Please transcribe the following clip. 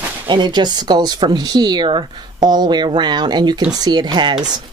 And it just goes from here all the way around, and you can see it has